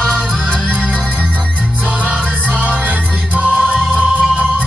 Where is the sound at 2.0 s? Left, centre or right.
Right.